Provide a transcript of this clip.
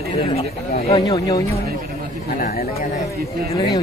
Oh, nyoe, nyoe, nyoe. Mana? Yang lagi, yang lagi. Nyoe.